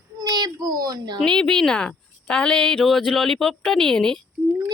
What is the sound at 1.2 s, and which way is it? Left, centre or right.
A woman's voice, centre.